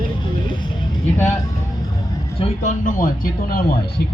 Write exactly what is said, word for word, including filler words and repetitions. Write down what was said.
যেটা চৈতন্যময়, চেতনাময়। সেখানে।